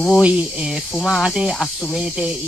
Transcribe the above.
Voi fumate, assumete